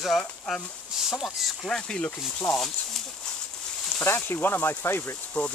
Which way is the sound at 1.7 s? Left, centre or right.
Centre.